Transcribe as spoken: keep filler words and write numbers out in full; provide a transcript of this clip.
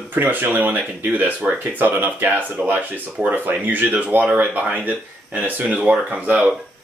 Pretty much the only one that can do this, where it kicks out enough gas that it'll actually support a flame. Usually there's water right behind it, and as soon as water comes out,